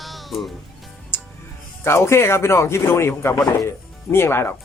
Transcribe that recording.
ก็โอเคครับพี่น้องที่วิดีโอนี้ผมกับบ่ได้มีอย่างไรดอก